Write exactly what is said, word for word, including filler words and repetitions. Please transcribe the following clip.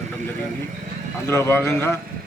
జరిగింది. అందులో భాగంగా.